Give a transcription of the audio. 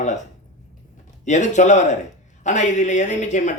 எதுக்கு சொல்ல வர்றாரு? ஆனால் இதில் எதையுமே செய்ய மாட்டார்.